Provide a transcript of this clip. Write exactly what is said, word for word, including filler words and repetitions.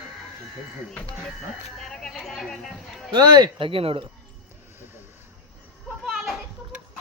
తగ్గినాడు.